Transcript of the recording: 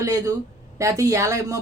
లేదు, లేకపోతే ఇవాళ ఏమో.